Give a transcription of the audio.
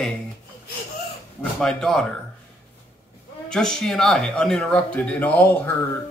With my daughter. Just she and I, uninterrupted in all her